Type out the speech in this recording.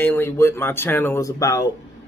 Mainly what my channel is about.